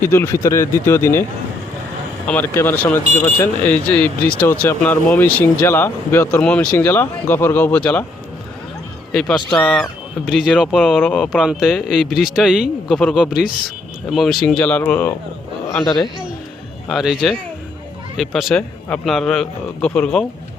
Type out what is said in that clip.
ঈদুল ফিতরের দ্বিতীয় দিনে আমার ক্যামেরার সামনে দেখতে পাচ্ছেন, এই যে এই ব্রিজটা হচ্ছে আপনার ময়মনসিংহ জেলা, বৃহত্তর ময়মনসিংহ জেলা, গফরগাঁও উপজেলা। এই পাশটা ব্রিজের অপর প্রান্তে এই ব্রিজটাই গফরগাঁও ব্রিজ, ময়মনসিংহ জেলার আন্ডারে। আর এই যে এই পাশে আপনার গফরগাঁও।